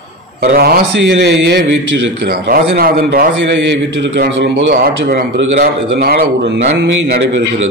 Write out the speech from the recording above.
ராசியிலேயே வீற்றிருக்கிறார். ராசிநாதன் ராசியிலேயே வீற்றிருக்கிறான்னு சொல்லும்போது ஆட்சி பலம் பெறுகிறார். இதனால ஒரு நன்மை நடைபெறுகிறது.